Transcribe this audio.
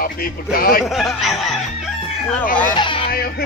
Api budai.